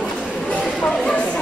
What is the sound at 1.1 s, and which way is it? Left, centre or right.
Chatter, left.